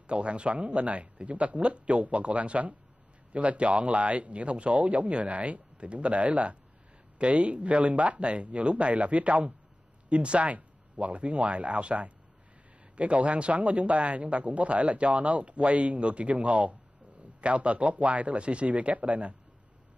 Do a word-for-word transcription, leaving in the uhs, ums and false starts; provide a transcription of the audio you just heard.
Cầu thang xoắn bên này thì chúng ta cũng click chuột vào cầu thang xoắn, chúng ta chọn lại những thông số giống như hồi nãy, thì chúng ta để là cái railing path này nhiều lúc này là phía trong inside hoặc là phía ngoài là outside. Cái cầu thang xoắn của chúng ta, chúng ta cũng có thể là cho nó quay ngược chiều kim đồng hồ, counter clockwise, tức là xê xê vê kép ở đây nè.